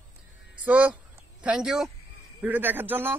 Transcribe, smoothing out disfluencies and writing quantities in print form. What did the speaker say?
So thank you video দেখার জন্য।